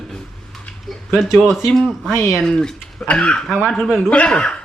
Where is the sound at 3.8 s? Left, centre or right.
Centre.